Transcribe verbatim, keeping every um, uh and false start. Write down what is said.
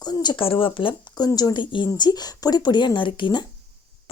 கொஞ்சம் கருவேப்பிலை, கொஞ்சோண்டு இஞ்சி, பொடி பொடியாக நறுக்கின.